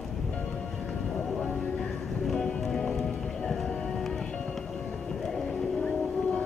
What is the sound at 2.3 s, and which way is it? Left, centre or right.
Music, centre.